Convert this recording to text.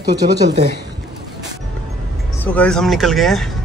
तो चलो चलते हैं। सो गाइस हम निकल गए हैं।